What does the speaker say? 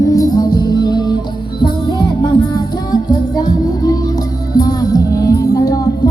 พเว ฟังเทศมหาชาติจดจำมาแห่กันลอด